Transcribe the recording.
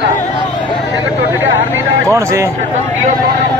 कौन से?